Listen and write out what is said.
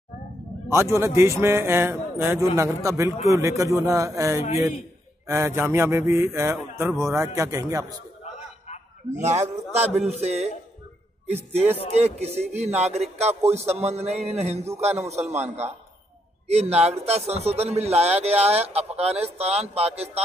आज जो है ना देश में जो नागरिकता बिल को लेकर जो है ना ये जामिया में भी उपद्रव हो रहा है, क्या कहेंगे आप इस पर? नागरिकता बिल से इस देश के किसी भी नागरिक का कोई संबंध नहीं, न हिंदू का न मुसलमान का। ये नागरिकता संशोधन बिल लाया गया है अफगानिस्तान, पाकिस्तान।